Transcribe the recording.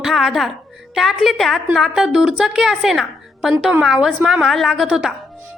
आधार. त्यातली त्यात नातं दूरचं की असेना, पण तो मावस मामा लागत होता.